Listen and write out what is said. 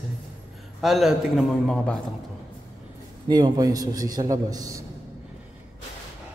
Ala, tignan mo yung mga batang to. Iniwan pa yung susi sa labas.